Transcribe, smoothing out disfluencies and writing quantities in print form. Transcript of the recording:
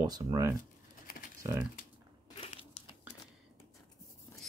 Awesome rare. So.